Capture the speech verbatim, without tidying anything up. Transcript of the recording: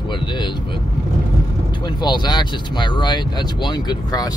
What it is, but Twin Falls Access to my right. That's one good cross.